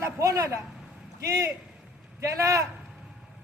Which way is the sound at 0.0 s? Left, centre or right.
Right.